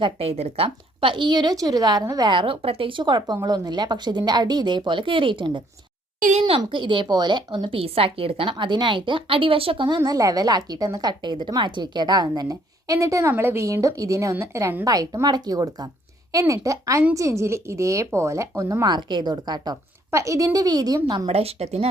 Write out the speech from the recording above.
Cut ചെയ്തെടുക്കാം. അപ്പം ഈ ഒരു ചുരിദാറിന് വേറെ പ്രത്യേകിച്ച് കുഴപ്പങ്ങളൊന്നുമില്ല. പക്ഷേ ഇതിന്റെ അടി ഇതേപോലെ കീറിയിട്ടുണ്ട്. ഇതിന് നമുക്ക് ഇതേപോലെ ഒന്ന് പീസാക്കി എടുക്കണം. അതിനായിട്ട് അടിവശമൊക്കെ ഒന്ന് ലെവലാക്കിയിട്ട് ഒന്ന് കട്ട് ചെയ്തിട്ട് മാറ്റി വെക്കേണ്ട ആദ്യം തന്നെ. എന്നിട്ട് നമ്മൾ വീണ്ടും ഇതിനെ ഒന്ന് രണ്ടായിട്ട് മടക്കി കൊടുക്കാം. എന്നിട്ട് 5 ഇഞ്ചിൽ ഇതേപോലെ ഒന്ന് മാർക്ക് ചെയ്ത് കൊടുക്കാം കേട്ടോ. അപ്പം ഇതിന്റെ വീതിയും നമ്മുടെ ഇഷ്ടത്തിന്.